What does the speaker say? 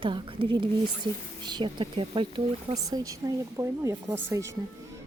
Так, 2200. Ще таке пальто є класичне, якби, ну як класичне.